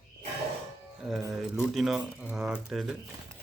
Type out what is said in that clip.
Lutino cocktail.